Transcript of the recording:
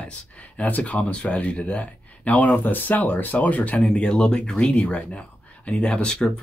And that's a common strategy today. Now, I want to the sellers are tending to get a little bit greedy right now. I need to have a script.